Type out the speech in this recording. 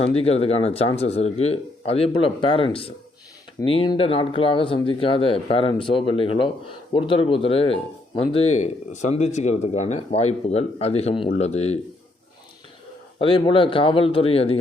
சந்திக்கிறதுக்கான chances இருக்குது. அதே போல் parents, நீண்ட நாட்களாக சந்திக்காத பேரண்ட்ஸோ பிள்ளைகளோ ஒருத்தருக்கு ஒருத்தர் வந்து சந்திச்சுக்கிறதுக்கான வாய்ப்புகள் அதிகம் உள்ளது. அதே போல் காவல்துறை அதிகாரி.